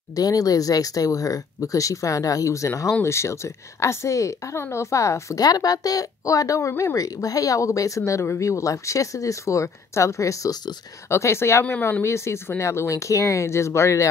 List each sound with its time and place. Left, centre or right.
0.1 s speech: left
5.4 s speech: left
8.0 s speech: left
11.1 s speech: left